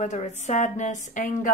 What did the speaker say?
Whether it's sadness, anger,